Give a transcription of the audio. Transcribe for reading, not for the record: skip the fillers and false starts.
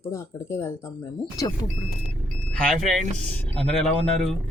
అక్కడికే వెళ్తాం మేము. చెప్పు ఇప్పుడు. హాయ్ ఫ్రెండ్స్, అందరూ ఎలా ఉన్నారు?